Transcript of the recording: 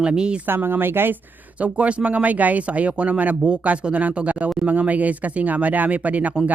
Lamisa, mga my guys. So of course, mga my guys, so ayoko naman na bukas ko na lang to gagawin, mga my guys, kasi nga madami pa din akong